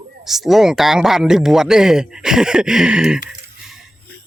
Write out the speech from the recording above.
ลงกลางบ้านได้บวชเด้